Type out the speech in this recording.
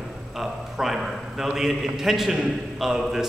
Primer. Now, the intention of this